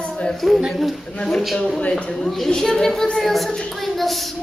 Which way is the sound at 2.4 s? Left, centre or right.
Centre.